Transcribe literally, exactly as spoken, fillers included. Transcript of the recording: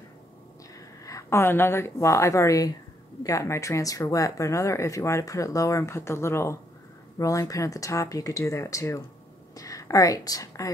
Oh, another, well, I've already got my transfer wet, but another, if you want to put it lower and put the little rolling pin at the top, you could do that too. All right, I